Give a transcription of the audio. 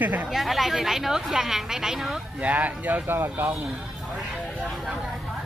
Ở đây thì đẩy nước, gian hàng đây đẩy nước. Dạ, vô coi bà con mình.